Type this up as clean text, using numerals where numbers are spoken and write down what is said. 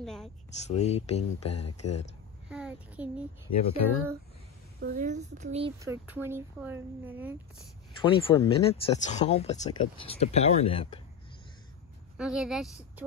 Bag. Sleeping bag, good. Can you? You have a pillow? We're gonna sleep for 24 minutes. 24 minutes? That's all? That's like just a power nap. Okay, that's